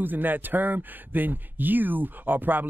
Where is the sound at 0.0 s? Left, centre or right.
Right.